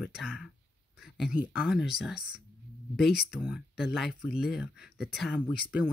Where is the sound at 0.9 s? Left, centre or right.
Centre.